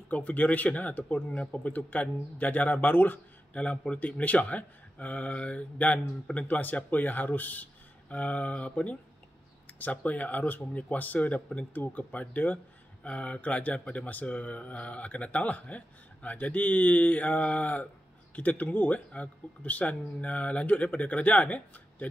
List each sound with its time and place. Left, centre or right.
0.1 s speech: left